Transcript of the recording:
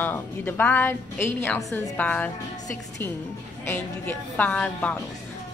You divide 80 ounces by 16 and you get 5 bottles.